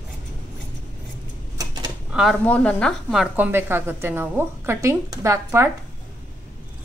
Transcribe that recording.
ಆರ್ಮೋಲನ್ನು ಮಾಡ್ಕೊಬೇಕಾಗುತ್ತೆ ನಾವು. Cutting back part.